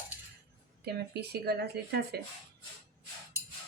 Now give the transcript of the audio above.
તે મેં પીસી ગ્લાસ લીધા છે.